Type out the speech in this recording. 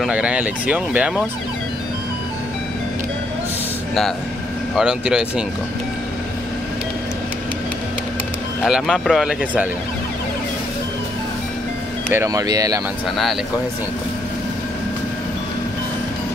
Una gran elección, veamos. Nada. Ahora un tiro de 5. A las más probables que salga. Pero me olvidé de la manzana, escoge 5.